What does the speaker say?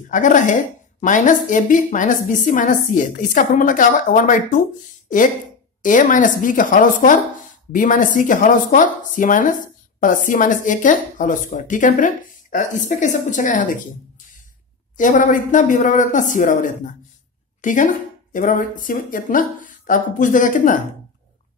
अगर रहे minus a b minus b c minus c a, तो इसका फॉर्मूला क्या होगा, 1/2 एक ए माइनस बी के whole square, B minus C के whole square, C minus plus C minus A के होल स्क्वायर। ठीक है फ्रेंड, इस पे कैसे पूछेगा, यहाँ देखिए ए बराबर इतना, बी बराबर इतना, सी बराबर इतना, ठीक है ना, ए बराबर सी इतना, तो आपको पूछ देगा कितना।